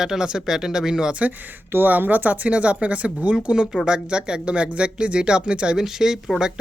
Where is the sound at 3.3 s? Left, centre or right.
Right.